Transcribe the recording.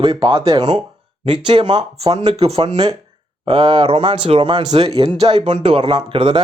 போய் பார்த்தே ஆகணும். நிச்சயமாக ஃபன்னுக்கு ஃபன்னு, ரொமான்ஸுக்கு ரொமான்ஸு, என்ஜாய் பண்ணிட்டு வரலாம். கிட்டத்தட்ட.